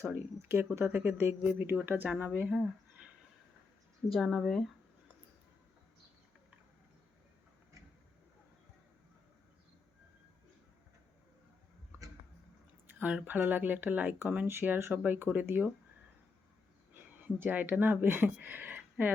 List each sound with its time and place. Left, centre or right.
0.0 s speech: right
4.1 s speech: centre
13.0 s speech: centre
16.9 s speech: right